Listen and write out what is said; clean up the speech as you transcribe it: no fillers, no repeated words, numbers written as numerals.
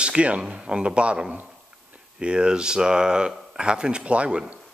Skin on the bottom is half-inch plywood.